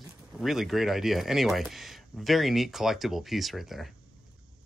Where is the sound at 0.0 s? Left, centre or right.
Centre.